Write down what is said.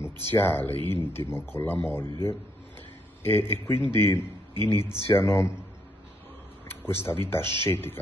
Nuziale, intimo con la moglie, e quindi iniziano questa vita ascetica.